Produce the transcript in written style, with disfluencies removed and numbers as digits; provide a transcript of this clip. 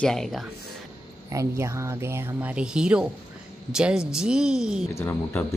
जाएगा। एंड यहाँ आ गए हैं हमारे हीरो जस जी। इतना मोटा।